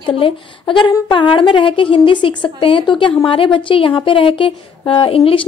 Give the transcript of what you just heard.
कर ले। अगर हम पहाड़ में रह के हिंदी सीख सकते हैं तो क्या हमारे बच्चे यहाँ पे रह के इंग्लिश?